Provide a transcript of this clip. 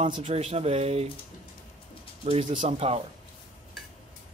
Concentration of A raised to some power.